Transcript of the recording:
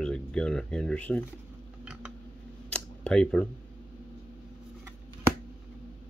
There's a Gunnar Henderson. Paper.